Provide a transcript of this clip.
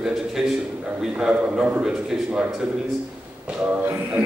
Education, and we have a number of educational activities. And